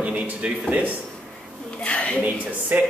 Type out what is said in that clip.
You need to do for this? No. You need to set